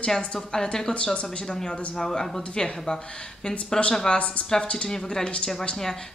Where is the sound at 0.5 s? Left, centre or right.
Left.